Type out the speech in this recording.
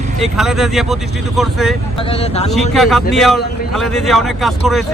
এই খালেদা জিয়া প্রতিষ্ঠিত করছে। শিক্ষা খাত নিয়ে খালেদা জিয়া অনেক কাজ করেছে।